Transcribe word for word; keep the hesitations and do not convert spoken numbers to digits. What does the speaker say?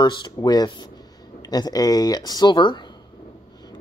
First with, with a silver.